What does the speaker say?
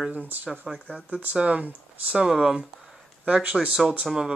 And stuff like that. That's some of them. I've actually sold some of